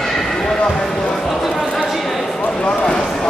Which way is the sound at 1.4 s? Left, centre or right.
Centre.